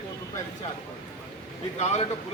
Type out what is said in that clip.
కోటి రూపాయలు ఇచ్చి ఆదుకోండి. మీకు కావాలంటే.